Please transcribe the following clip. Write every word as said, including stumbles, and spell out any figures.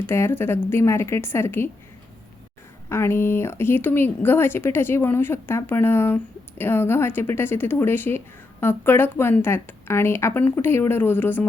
तयार होतात अगदी मार्केटसारखी. आणि ही तुम्ही गव्हाच्या पिठाची बनवू शकता, पण गव्हाच्या पिठाचे ते थोडेसे कडक बनतात आणि आपण कुठे एवढं रोज रोज.